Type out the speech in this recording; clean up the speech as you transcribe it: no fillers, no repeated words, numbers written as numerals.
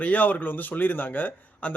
ஐயா அவர்கள் வந்து சொல்லியிருந்தாங்க. அந்த